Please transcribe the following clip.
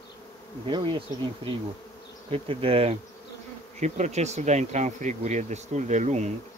Greu iese din friguri. Și procesul de a intra în friguri e destul de lung.